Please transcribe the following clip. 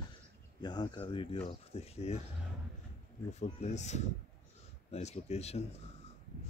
यहाँ का वीडियो आप देख लीजिए। Beautiful place, nice location.